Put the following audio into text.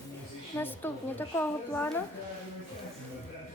Наступні такого плану.